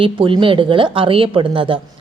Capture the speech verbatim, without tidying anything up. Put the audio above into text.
ഈ പുൽമേടുകൾ അറിയപ്പെടുന്നത്.